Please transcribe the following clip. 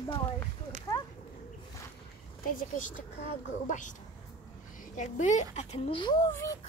Mała jaszczurka. To jest jakaś taka grubaśna. Jakby, a ten żółwik.